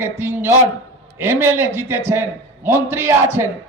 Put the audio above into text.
তিনজন এমএলএ জিতেছেন, মন্ত্রী আছেন।